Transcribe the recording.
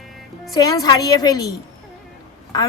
Sense হারিয়ে ফেলি।